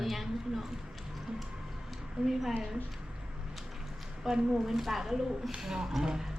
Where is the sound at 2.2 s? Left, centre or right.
Right.